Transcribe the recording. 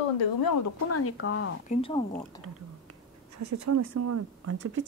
근데 음영을 넣고 나니까 괜찮은 것 같아요. 내려갈게. 사실 처음에 쓴 거는 완전.